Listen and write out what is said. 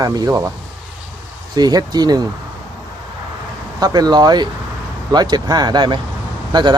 มีหรือเปล่าวะ 4HG1 ถ้าเป็น100 175ได้ไหม น่าจะ